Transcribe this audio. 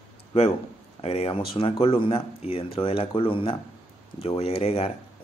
Luego agregamos una columna y dentro de la columna yo voy a agregar